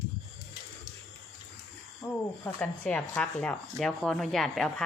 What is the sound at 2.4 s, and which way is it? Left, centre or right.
Speech, centre.